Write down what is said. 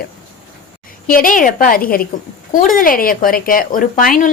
எடை இழப்பை அதிகரிக்கும். கூடுதல் எடையை குறைக்க ஒரு பயனுள்ள